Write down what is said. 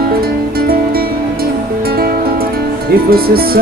E você.